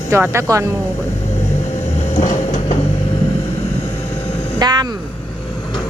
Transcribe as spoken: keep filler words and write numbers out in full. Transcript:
จอดตะกอนหมู่พุ่น ดำ